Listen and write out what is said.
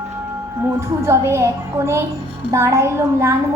মধু যবে এক কোণে দাঁড়াইল ম্লান।